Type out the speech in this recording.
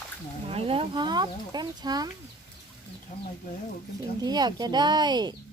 มาแล้วครับ แก้มช้ ช้ำมาอีกแล้ว ำสิ่งที่อยากจะได้